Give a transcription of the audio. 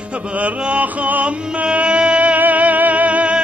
ברחמי.